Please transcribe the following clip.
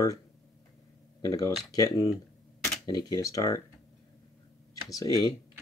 I'm gonna go with kitten, any key to start. As you can see,